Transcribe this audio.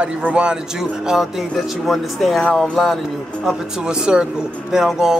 Rewinded you. I don't think that you understand how I'm lining you up into a circle. Then I'm gonna